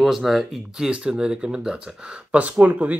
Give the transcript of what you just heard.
И действенная рекомендация. Поскольку,